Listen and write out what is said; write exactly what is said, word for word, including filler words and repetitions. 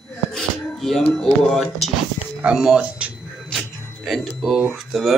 M O R T, amort. And O the word.